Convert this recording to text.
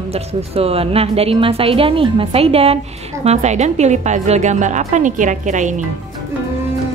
Tersusun. Nah, dari Mas Aidan nih, Mas Aidan pilih puzzle gambar apa nih kira-kira ini?